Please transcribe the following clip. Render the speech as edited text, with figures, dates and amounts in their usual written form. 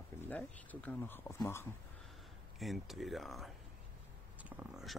Vielleicht sogar noch aufmachen. Entweder, mal schauen.